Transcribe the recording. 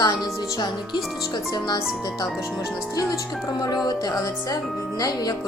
Остання, звичайно, кісточка, це в нас іде також можна стрілочки промальовувати, але це нею я